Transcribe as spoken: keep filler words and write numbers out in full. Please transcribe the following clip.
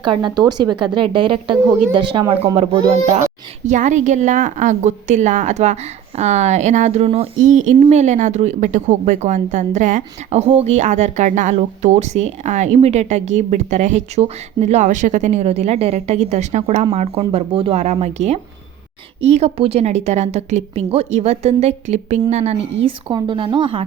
ಕಾರ್ಡನ್ನ ತೋರಿಸಿ ಬೇಕಾದರೆ ಡೈರೆಕ್ಟಾಗಿ ಹೋಗಿ ದರ್ಶನ ಮಾಡ್ಕೊಂಬರ್ಬೋದು ಅಂತ. ಯಾರಿಗೆಲ್ಲ ಗೊತ್ತಿಲ್ಲ ಅಥವಾ ಏನಾದ್ರೂ ಈ ಇನ್ಮೇಲೆ ಏನಾದರೂ ಬೆಟ್ಟಕ್ಕೆ ಹೋಗಬೇಕು ಅಂತಂದರೆ ಹೋಗಿ ಆಧಾರ್ ಕಾರ್ಡನ್ನ ಅಲ್ಲಿ ಹೋಗಿ ತೋರಿಸಿ, ಇಮಿಡಿಯೇಟಾಗಿ ಬಿಡ್ತಾರೆ. ಹೆಚ್ಚು ನಿಲ್ಲೋ ಅವಶ್ಯಕತೆಯೂ ಇರೋದಿಲ್ಲ. ಡೈರೆಕ್ಟಾಗಿ ದರ್ಶನ ಕೂಡ ಮಾಡ್ಕೊಂಡು ಬರ್ಬೋದು ಆರಾಮಾಗಿ. ಈಗ ಪೂಜೆ ನಡೀತಾರಂಥ ಕ್ಲಿಪ್ಪಿಂಗು ಇವತ್ತೊಂದೇ ಕ್ಲಿಪ್ಪಿಂಗ್ನ ನಾನು ಈಸ್ಕೊಂಡು ನಾನು.